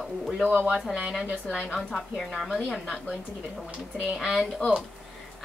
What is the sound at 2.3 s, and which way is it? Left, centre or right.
Speech, centre.